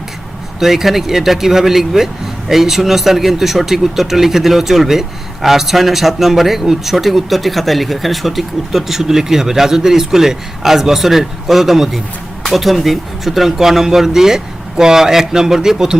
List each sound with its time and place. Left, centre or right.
0.6 s a man's voice: centre